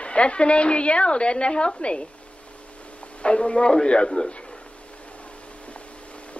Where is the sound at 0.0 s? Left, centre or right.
Left.